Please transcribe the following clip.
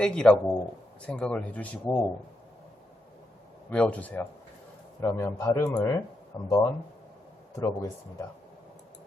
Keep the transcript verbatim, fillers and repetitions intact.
빼기라고 생각을 해주시고 외워주세요. 그러면 발음을 한번 들어보겠습니다.